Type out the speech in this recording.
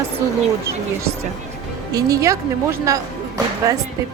Насолоджуєшся. І ніяк не можна відвести.